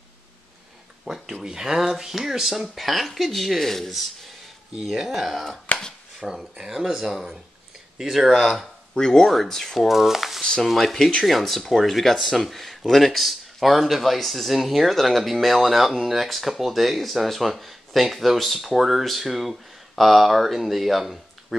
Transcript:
What do we have here? Some packages. Yeah, from Amazon. These are rewards for some of my Patreon supporters. We got some Linux ARM devices in here that I'm going to be mailing out in the next couple of days. And I just want to thank those supporters who are in the